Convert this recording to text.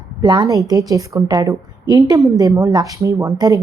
Plan అయితే చేసుకుంటాడు. ఇంటి ముందేమో లక్ష్మి ఒంటరిగా.